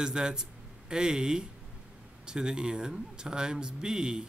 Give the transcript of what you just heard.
That's a to the n times b.